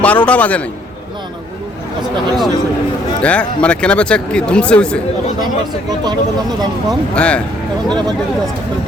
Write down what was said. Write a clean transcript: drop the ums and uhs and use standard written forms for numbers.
12টা বাজে নাই। না না, গরু আজকে হাট শেষ হয়ে গেছে। হ্যাঁ, মানে কেনা বেচা কি ধুমসে হয়েছে? এখন দাম বাড়ছে, গত হাটে বললাম না দাম কম। হ্যাঁ। এখন আবার দেখি আজকে।